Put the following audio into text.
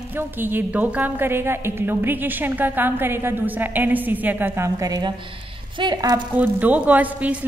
क्योंकि ये दो काम करेगा, एक लुब्रिकेशन का काम करेगा, दूसरा एनेस्थीसिया का काम करेगा। फिर आपको दो गॉज पीस।